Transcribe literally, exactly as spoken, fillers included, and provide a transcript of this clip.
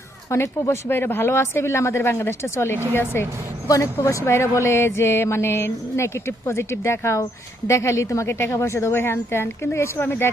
অনেক প্রবাসী ভাইরা ভালো আছে বলে আমাদের বাংলাদেশটা চলে, ঠিক আছে। অনেক প্রবাসী ভাইরা বলে যে মানে নেগেটিভ পজিটিভ দেখাও, দেখালি তোমাকে টাকা পয়সা দেবো, হ্যান ত্যান, কিন্তু এসব আমি।